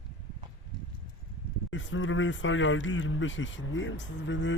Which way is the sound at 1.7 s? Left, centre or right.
Left.